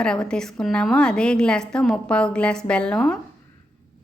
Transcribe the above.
రవ్వ తీసుకున్నామో అదే గ్లాస్తో ముప్పావు గ్లాస్ బెల్లం.